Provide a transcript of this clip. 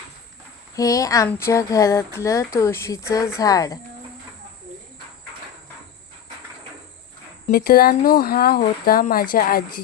हे आमच्या घरातलं तुळशीचं झाड. मित्रांनो, हा होता माझ्या आजी.